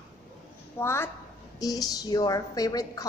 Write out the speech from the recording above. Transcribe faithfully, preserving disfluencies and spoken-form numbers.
What is your favorite color?